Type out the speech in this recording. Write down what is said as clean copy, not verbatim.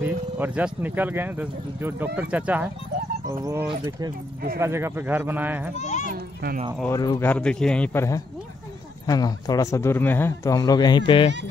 और जस्ट निकल गए हैं। जो डॉक्टर चाचा है वो देखिए दूसरा जगह पे घर बनाए हैं, है ना। और वो घर देखिए यहीं पर है, है ना, थोड़ा सा दूर में है। तो हम लोग यहीं पे।